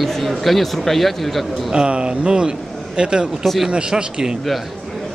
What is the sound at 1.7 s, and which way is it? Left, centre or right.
Speech, centre.